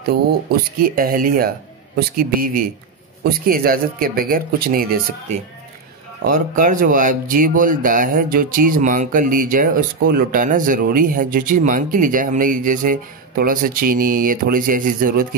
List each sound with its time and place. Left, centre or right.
0.1 s speech: right